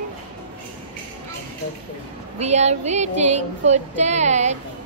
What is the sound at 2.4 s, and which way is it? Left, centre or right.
Speech, centre.